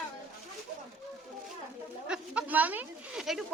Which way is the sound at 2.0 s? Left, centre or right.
Centre.